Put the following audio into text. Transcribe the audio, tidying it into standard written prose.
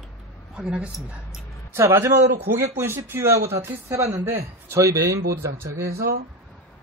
확인하겠습니다. 자, 마지막으로 고객분 CPU하고 다 테스트 해봤는데 저희 메인보드 장착해서.